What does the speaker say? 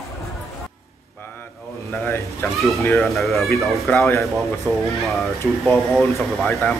បាទអូនហ្នឹងហើយចាំជួបគ្នានៅវីដេអូក្រោយហើយបងក៏សូមជូនពរបងអូនសុខសប្បាយតាម។